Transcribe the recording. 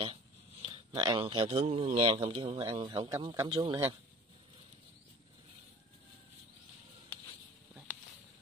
Nó ăn theo hướng ngang không chứ không ăn, không cắm xuống nữa ha.